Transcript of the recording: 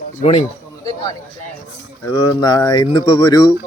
Good morning. Good morning. അപ്പോൾ ഇന്നിപ്പോൾ ഒരു